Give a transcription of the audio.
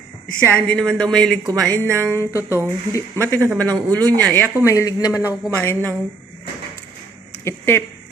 Siya, hindi naman daw mahilig kumain ng tutong. Hindi, matigas naman ang ulo niya. Eh ako, mahilig naman ako kumain ng itip.